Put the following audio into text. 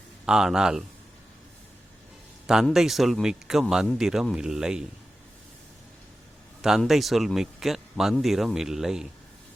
ஆனால் தந்தை சொல் மிக்க மந்திரம் இல்லை. தந்தை சொல் மிக்க மந்திரம் இல்லை.